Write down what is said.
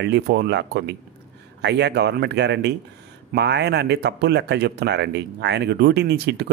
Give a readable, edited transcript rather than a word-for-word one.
మళ్ళీ ఫోన్ లాక్కుంది. అయ్యా గవర్నమెంట్ గారండి, మా ఆయన అన్ని తప్పులు లెక్కలు చెప్తున్నారండి. ఆయనకు డ్యూటీ నుంచి ఇంటికి